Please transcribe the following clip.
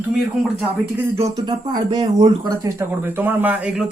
তুমি এরকম করে যাবে, ঠিক আছে? যতটা পারবে হোল্ড করার চেষ্টা করবে। তোমার মা এগুলো।